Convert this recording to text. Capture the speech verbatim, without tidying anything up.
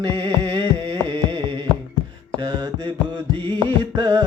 চাঁদ বুঝি।